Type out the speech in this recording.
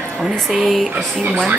I want to say a few months.